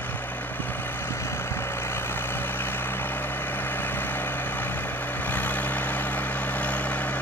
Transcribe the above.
(no speech)